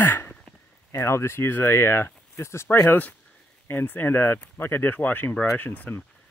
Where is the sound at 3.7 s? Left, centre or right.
Left.